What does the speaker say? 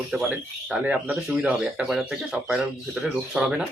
করতে পারেন, তাহলে আপনাদের সুবিধা হবে। একটা পায়রার থেকে সব পায়রার ভেতরে রোগ ছড়াবে না।